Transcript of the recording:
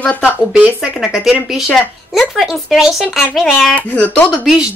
Ta obesek, na katerem piše Look for inspiration everywhere. Zato dobiš.